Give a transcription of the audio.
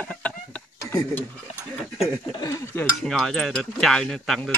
ចេះឆ្ងល់ចេះរត់ចៅនៅតាំងទៅ។